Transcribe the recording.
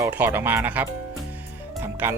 เราถอดออกมานะครับ ทำการ